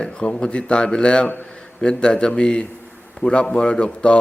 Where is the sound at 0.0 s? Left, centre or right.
Centre.